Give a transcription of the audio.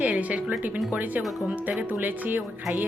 এলিশা স্কুলে টিফিন করেছি, ওকে ঘুম থেকে তুলেছি, ওকে খাইয়ে।